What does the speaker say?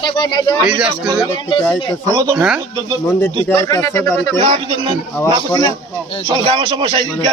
এই যে আজকে মন্দির থেকে আইতেছে। হ্যাঁ। মন্দির থেকে আইতেছে বাড়িতে, আওয়ার পরে। সমস্যা।